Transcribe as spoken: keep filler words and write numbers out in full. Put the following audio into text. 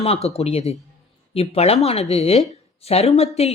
குணமாக்கக்கூடியது. இப்பழமானது சருமத்தில்.